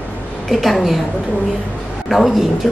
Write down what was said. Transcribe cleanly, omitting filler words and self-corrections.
Cái căn nhà của tôi đối diện trước.